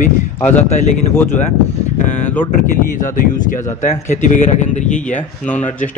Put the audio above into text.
भी आ जाता है, लेकिन वो जो है लोडर के लिए ज़्यादा यूज़ किया जाता है। खेती वगैरह के अंदर यही है नॉन एडजस्ट।